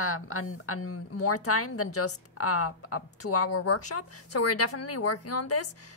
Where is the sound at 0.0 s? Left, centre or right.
Left.